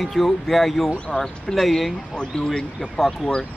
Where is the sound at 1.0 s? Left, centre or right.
Centre.